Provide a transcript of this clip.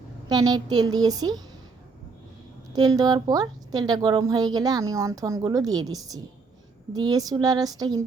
প্যানে তেল দিয়েছি। তেল দেওয়ার পর তেলটা গরম হয়ে গেলে আমি অন্থনগুলো দিয়ে দিচ্ছি। দিয়ে চুলার আঁচটা কিন্তু